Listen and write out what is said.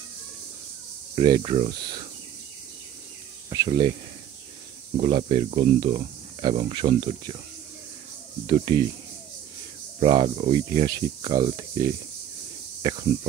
Red rose. আসলে গোলাপের গন্ধ এবং সৌন্দর্য দুটি প্রাগ ঐতিহাসিক কাল থেকে এখন।